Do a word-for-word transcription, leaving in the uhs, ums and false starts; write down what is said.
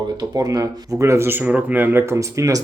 Toporne. W ogóle w zeszłym roku miałem lekką spinę z